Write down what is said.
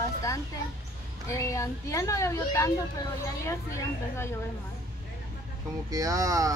Bastante. Antier no llovió tanto, pero ya ayer sí empezó a llover más. Como que ya.